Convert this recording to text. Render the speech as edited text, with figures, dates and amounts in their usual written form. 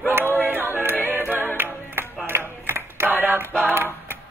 Rolling on the river. Ba-da-ba.